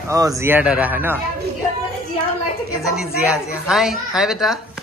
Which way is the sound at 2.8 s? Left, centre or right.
Centre.